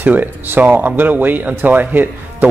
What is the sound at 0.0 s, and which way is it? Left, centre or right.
Speech, right.